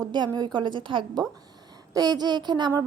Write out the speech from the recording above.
মধ্যে আমি ওই কলেজে থাকবো। তো এই যে এখানে আমার।